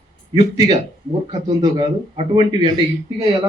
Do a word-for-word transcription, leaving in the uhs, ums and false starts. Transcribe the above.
యుక్తిగా, మూర్ఖత్వంతో కాదు, అటువంటివి అంటే యుక్తిగా ఎలా.